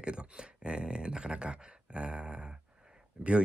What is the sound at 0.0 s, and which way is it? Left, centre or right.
Speech, right.